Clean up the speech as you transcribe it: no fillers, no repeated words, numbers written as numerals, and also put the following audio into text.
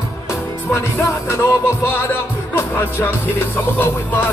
Somebody daughter no have a father. No contract killing, so I go with my.